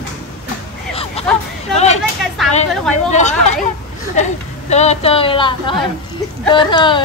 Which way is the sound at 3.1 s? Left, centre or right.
Left.